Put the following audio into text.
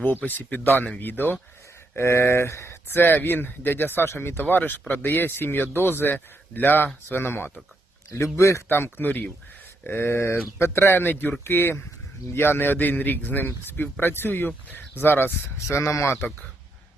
В описі під даним відео. Це він, дядя Саша, мій товариш, продає сім'ядози для свиноматок. Любих там кнурів. Петрени, дюрки. Я не один рік з ним співпрацюю. Зараз свиноматок.